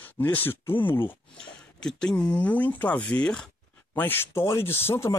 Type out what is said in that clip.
Nesse túmulo que tem muito a ver com a história de Santa